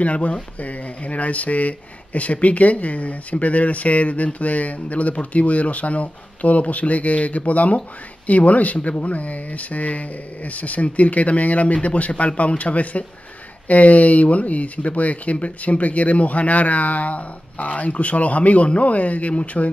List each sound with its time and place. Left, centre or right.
0.0 s speech: left